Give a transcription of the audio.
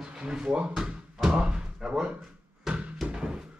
Knie vor. Aha, jawohl.